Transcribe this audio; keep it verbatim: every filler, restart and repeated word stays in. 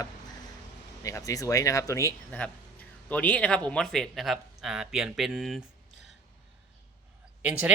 นี่ครับสวยๆนะครับตัวนี้นะครับ ตัวนี้นะครับผม MOSFET นะครับอ่าเปลี่ยนเป็น N channel.